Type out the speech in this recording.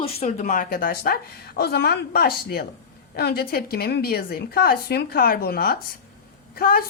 Oluşturdum arkadaşlar. O zaman başlayalım. Önce tepkimemi bir yazayım. Kalsiyum karbonat.